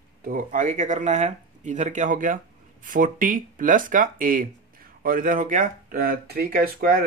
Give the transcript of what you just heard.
तो आगे क्या करना है, इधर क्या हो गया 40 प्लस का a, और इधर हो गया 3 का स्क्वायर।